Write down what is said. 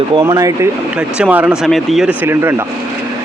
Common ആയിട്ട് clutch മാറുന്ന സമയത്ത് ഈ ഒരു സിലിണ്ടർ ഉണ്ടാവും.